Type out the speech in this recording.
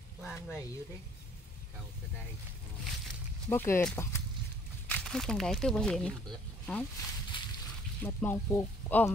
หว่านไว้อยู่เด้ เขาก็ได้ บ่เกิดบ่ เฮ็ดจั่งใดคือบ่เห็น กินเบิด เอ้า บัดหม่องปลูกอ้อม